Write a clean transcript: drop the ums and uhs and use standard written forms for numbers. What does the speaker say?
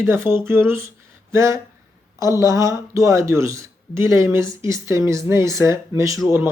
Bir defa okuyoruz ve Allah'a dua ediyoruz. Dileğimiz, isteğimiz neyse meşru olmak.